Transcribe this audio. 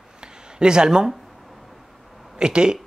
Les Allemands étaient